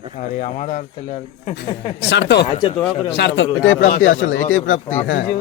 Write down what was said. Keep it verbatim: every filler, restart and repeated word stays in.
আরে আমার আর তাহলে আর সার্থক, সার্থক। এটাই প্রাপ্তি আসলে, এটাই প্রাপ্তি। হ্যাঁ।